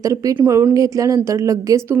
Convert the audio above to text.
तर पीठ मळून घेतल्यानंतर लगेच तुम्ही